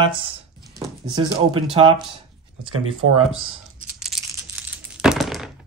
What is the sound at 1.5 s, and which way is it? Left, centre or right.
Speech, centre.